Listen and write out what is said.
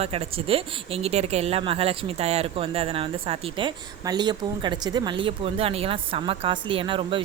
கிடச்சிது. எங்கிட்ட இருக்க எல்லா மகாலட்சுமி தாயாருக்கும் வந்து அதை நான் வந்து சாத்திட்டேன். மல்லிகைப்பூவும் கிடச்சிது. மல்லிகைப்பூ வந்து அன்றைக்கெல்லாம் செம்ம காஸ்ட்லி, ஏன்னா ரொம்ப.